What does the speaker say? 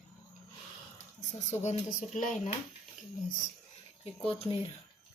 असा सुगंध सुटला आहे ना की बस. ही कोथमीर.